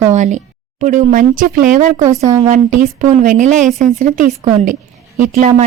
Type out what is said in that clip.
ఇప్పుడు మంచి ఫ్లేవర్ కోసం 1 tea spoon vanilla ఎసెన్స్ని తీసుకోండి. ఇట్లా.